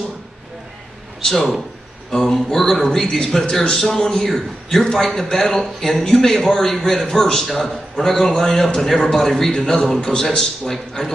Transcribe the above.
So, we're going to read these, but if there's someone here, you're fighting a battle, and you may have already read a verse. Now, we're not going to line up and everybody read another one, because that's like, I know.